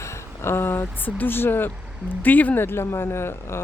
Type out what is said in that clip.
Це дуже дивне для мене.